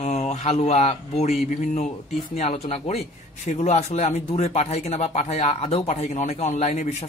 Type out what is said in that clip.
হালুয়া, বড়ি, বিভিন্ন টিপস নিয়ে আলোচনা করি, সেগুলো আসলে আমি দূরে পাঠাই কিনা বা পাঠাই আদৌ পাঠাই কিনা, অনেকে অনলাইনে বিশ্বাস।